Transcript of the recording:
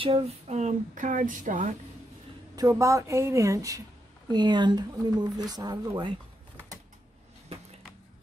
Of cardstock to about 8 inch, and let me move this out of the way.